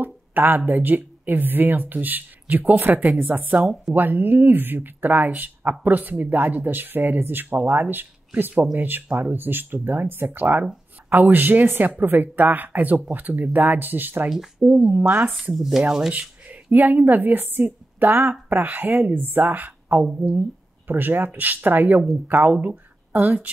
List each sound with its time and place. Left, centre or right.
0.0 s speech: right
15.5 s chopping: centre
16.1 s a sound: right
16.7 s speech: right